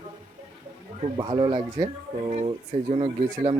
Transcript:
খুব ভালো লাগছে। তো সেই জন্য গেছিলাম।